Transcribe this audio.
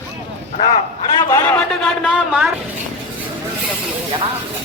அண்ணா, அண்ணா வழி மட்டும் காட்டுனா மாடு.